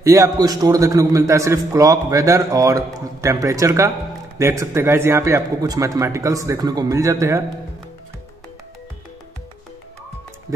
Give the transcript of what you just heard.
ये आपको स्टोर देखने को मिलता है सिर्फ क्लॉक, वेदर और टेम्परेचर का। देख सकते हैं गाइस यहाँ पे आपको कुछ मैथमेटिकल्स देखने को मिल जाते हैं।